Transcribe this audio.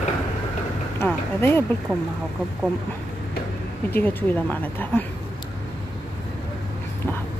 هذايا بالكم، هاكا بكم يديها طويلة معناتها.